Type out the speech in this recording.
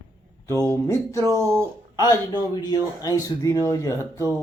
તો મિત્રો, આજનો વિડીયો અહીં સુધીનો જ હતો.